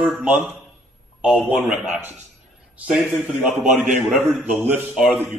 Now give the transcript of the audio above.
Third month, all 1 rep maxes. Same thing for the upper body day, whatever the lifts are that you